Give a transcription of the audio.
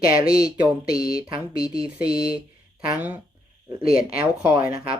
แกรี่โจมตีทั้ง BTC ทั้ง เหรียญ Altcoin นะครับ